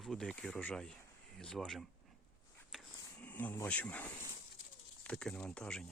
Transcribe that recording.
Буде який урожай і зважимо. Ну, бачимо таке навантаження.